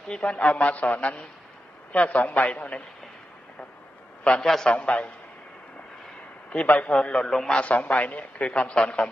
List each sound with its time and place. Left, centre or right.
0.1 s a man's voice: left
4.4 s a man's voice: centre
4.6 s a man's voice: left
6.5 s a man's voice: left; by 7.5 s centre
7.5 s a man's voice: left